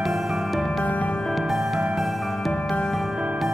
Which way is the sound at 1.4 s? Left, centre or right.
Centre.